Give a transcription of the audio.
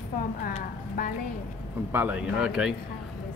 From Bali. From Bali, okay.